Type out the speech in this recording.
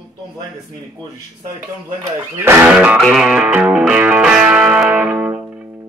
Ton blende snimi, kužiš, stavi ton blenda je klip.